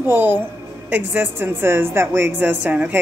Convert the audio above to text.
Existences that we exist in, okay?